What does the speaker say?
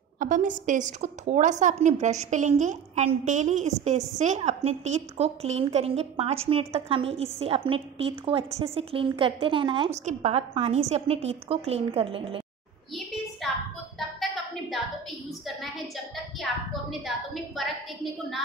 अब हम इस पेस्ट को थोड़ा सा अपने ब्रश पे लेंगे एंड डेली इस पेस्ट से अपने टीथ को क्लीन करेंगे। 5 मिनट तक हमें इससे अपने टीथ को अच्छे से क्लीन करते रहना है। उसके बाद पानी से अपने टीथ को क्लीन कर लेंगे। ये पेस्ट आपको तब तक अपने दांतों पे यूज़ करना है जब तक कि आपको अपने दांतों में फ़र्क देखने को ना।